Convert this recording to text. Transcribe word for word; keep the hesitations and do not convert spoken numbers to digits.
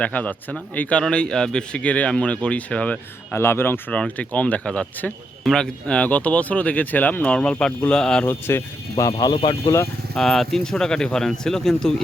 দেখা যাচ্ছে না। এই কারণেই ব্যবসায়িকের আমি মনে করি সেভাবে লাভের অংশটা অনেকটাই কম দেখা যাচ্ছে। আমরা গত বছরও দেখেছিলাম নর্মাল পাটগুলো আর হচ্ছে বা ভালো পাটগুলো তিনশো টাকা ডিফারেন্স ছিল, কিন্তু।